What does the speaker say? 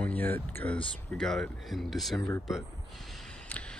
Yet because we got it in December, but.